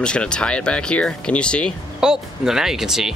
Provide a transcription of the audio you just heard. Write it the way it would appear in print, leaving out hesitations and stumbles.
I'm just gonna tie it back here. Can you see? Oh, no, now you can see.